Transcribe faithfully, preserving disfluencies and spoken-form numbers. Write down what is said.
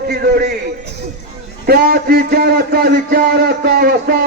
जोडी, त्याच विचाराचा विचाराचा वसा.